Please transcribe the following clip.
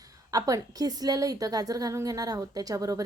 आपण खिसलेलं इथं गाजर घालून घेणार आहोत. त्याच्याबरोबर.